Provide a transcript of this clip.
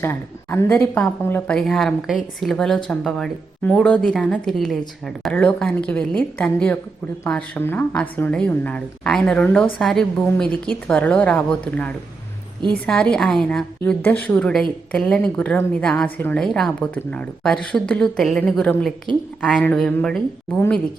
అందరి పాపముల పరిహారంకై సిలువలో చంపబడి మూడో దినాన తిరిగి లేచాడు. పరలోకానికి వెళ్లి తండ్రి యొక్క కుడి పార్శ్వమున ఆసీనుడై ఉన్నాడు. ఆయన రెండోసారి భూమి మీదికి త్వరలో రాబోతున్నాడు. ఈసారి ఆయన యుద్ధశూరుడై తెల్లని గుర్రం మీద ఆసీనుడై రాబోతున్నాడు. పరిశుద్ధులు తెల్లని గుర్రంలెక్కి ఆయనను వెంబడి భూమి మీదికి.